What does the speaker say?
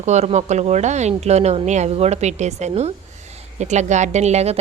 కూర మొక్కలు కూడా ఇంట్లోనే ఉన్నాయి, అవి కూడా పెట్టేశాను. ఇట్లా గార్డెన్ లాగా.